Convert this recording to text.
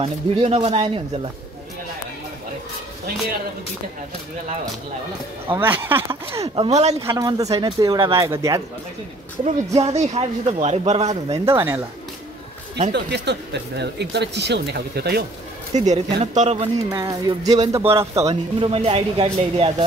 भने भिडियो नबनाए नि हुन्छ ल। मलाई नि खानु मन त छैन त्यो एउटा बाहेक ध्यान। ज्यादै खाएपछि त भरे बर्बाद हुँदैन त भने ल। त्यस्तो एकदमै चिसो हुने खालको थियो त यो। त्यो धेरै थिएन तर पनि यो जे भयो नि त बरफ त हो नि। तिम्रो मैले आइडी कार्ड ल्याइदिएँ आज।